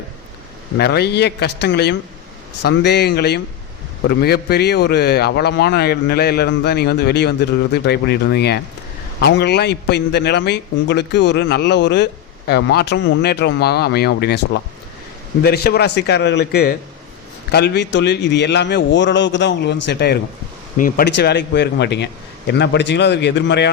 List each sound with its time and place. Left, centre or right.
0.8 s a man's voice: left
20.7 s a man's voice: left